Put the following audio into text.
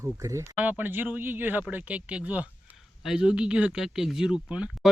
ઘરે. આમાં પણ જીરું ઉગી ગયું છે આપણે ક્યાંક ક્યાંક. જો આ જો ઉગી ગયું છે ક્યાંક ક્યાંક જીરું પણ.